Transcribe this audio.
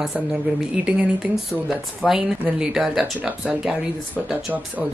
I'm not going to be eating anything, so that's fine. And then later I'll touch it up. So I'll carry this for touch-ups all